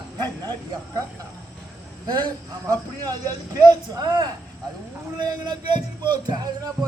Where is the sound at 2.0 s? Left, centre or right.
Right.